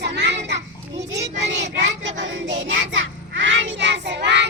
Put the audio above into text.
समानता निश्चितपणे प्राप्त करून देण्याचा आणि त्या सर्वांना.